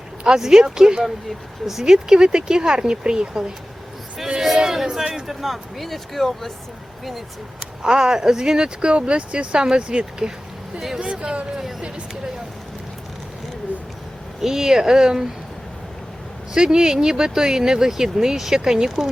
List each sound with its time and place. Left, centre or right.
0.3 s speech: centre
7.8 s speech: centre
11.0 s speech: right
14.4 s speech: centre
16.6 s speech: centre